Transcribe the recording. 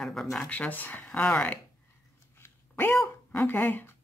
Kind of obnoxious. All right. Well, okay.